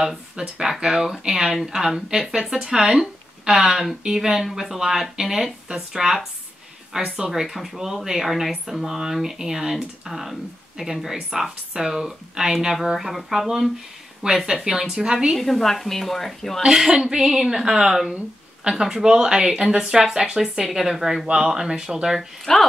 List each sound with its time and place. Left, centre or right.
0.4 s speech: centre
7.2 s speech: centre
15.3 s a woman's voice: centre
16.6 s speech: centre
22.5 s a woman's voice: centre